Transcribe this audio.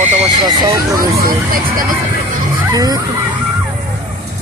Vou mostrar só um pra você. Tá de cabeça pra baixo. Fica.